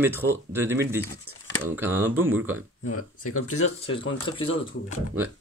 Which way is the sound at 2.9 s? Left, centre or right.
Left.